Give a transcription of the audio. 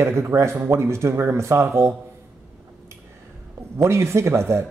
Had a good grasp on what he was doing, very methodical. What do you think about that?